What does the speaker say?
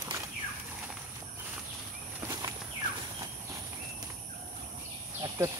একটা।